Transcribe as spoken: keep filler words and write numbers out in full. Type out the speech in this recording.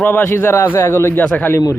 প্রবাসী যারা আছে এগুলো আছে খালি মুড়ি।